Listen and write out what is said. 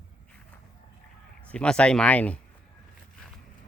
สิมาใส่ไม้นี่